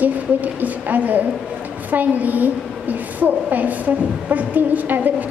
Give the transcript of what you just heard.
Give way to each other. Finally, they fought by butting each other.